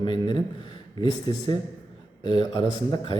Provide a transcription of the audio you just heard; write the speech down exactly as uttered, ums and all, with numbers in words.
Domainlerin listesi e, arasında.